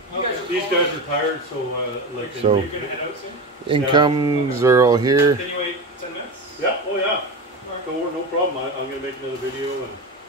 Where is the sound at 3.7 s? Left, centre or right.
Centre.